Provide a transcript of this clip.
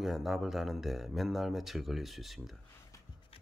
납을 다는데 몇 날 며칠 걸릴 수 있습니다.